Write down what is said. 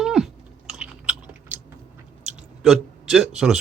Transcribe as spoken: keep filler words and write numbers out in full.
뼈째 썰었습니다.